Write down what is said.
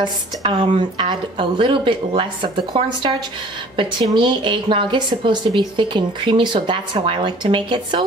Just add a little bit less of the cornstarch, but to me, eggnog is supposed to be thick and creamy, so that's how I like to make it. So